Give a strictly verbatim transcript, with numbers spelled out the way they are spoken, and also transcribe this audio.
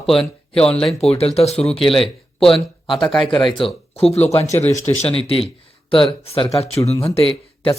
आपण हे online portal तर सुरू केलंय, पण आता काय करायचं? खूप लोकांचे रजिस्ट्रेशन येतील. तर सरकार चिडून म्हणते, त्याचा.